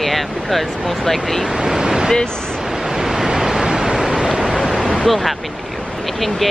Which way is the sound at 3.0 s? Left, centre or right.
Centre.